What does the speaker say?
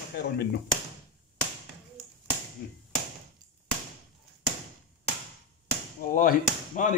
خيرا منه. والله ماني.